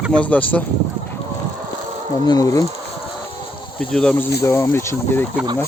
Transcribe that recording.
Yapmazlarsa memnun olurum. Videolarımızın devamı için gerekli bunlar.